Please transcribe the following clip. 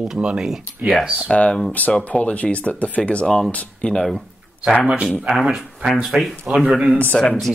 money. Yes. So apologies that the figures aren't, you know. So how much pounds feet? 170.